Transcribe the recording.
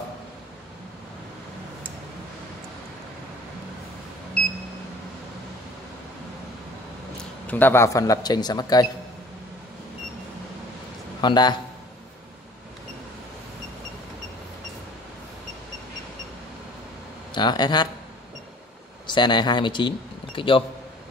Chúng ta vào phần lập trình Smart Key Honda. Đó, SH. Xe này 29, kích vô.